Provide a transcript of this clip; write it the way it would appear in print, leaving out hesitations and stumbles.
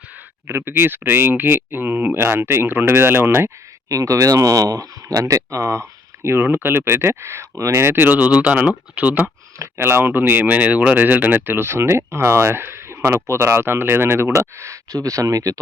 డ్రిప్కి స్ప్రేయింగ్కి అంతే, ఇంక రెండు విధాలే ఉన్నాయి. ఇంకో విధము అంతే. ఈ రెండు కలిపి అయితే నేనైతే ఈరోజు వదులుతాను, చూద్దాం ఎలా ఉంటుంది ఏమి అనేది కూడా రిజల్ట్ అనేది తెలుస్తుంది. మనకు పూత రాలుతుందా లేదనేది కూడా చూపిస్తాను మీకు.